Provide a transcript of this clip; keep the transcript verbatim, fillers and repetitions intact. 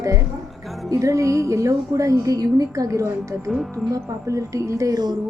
ಇದರಲ್ಲಿ ಎಲ್ಲವೂ ಕೂಡ ಹೀಗೆ ಯೂನಿಕ್ ಆಗಿರುವಂಥದ್ದು, ತುಂಬ ಪಾಪ್ಯುಲಾರಿಟಿ ಇಲ್ಲದೆ ಇರೋರು.